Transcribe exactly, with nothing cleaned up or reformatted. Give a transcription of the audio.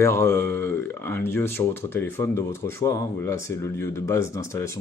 Vers euh, un lieu sur votre téléphone de votre choix, hein. Là, c'est le lieu de base d'installation.